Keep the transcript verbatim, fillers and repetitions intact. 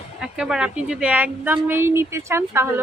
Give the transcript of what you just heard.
একেবারে আপনি যদি একদমই নিতে চান তাহলে।